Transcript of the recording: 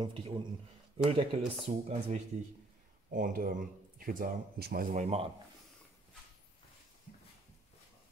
Vernünftig unten. Öldeckel ist zu, ganz wichtig. Und ich würde sagen, dann schmeißen wir ihn mal an.